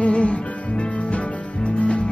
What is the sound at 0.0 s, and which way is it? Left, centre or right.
Music, left.